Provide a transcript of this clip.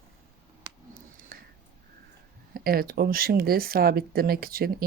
Evet, onu şimdi sabitlemek için.